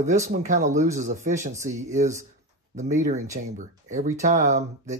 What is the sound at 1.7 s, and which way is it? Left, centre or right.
Speech, centre.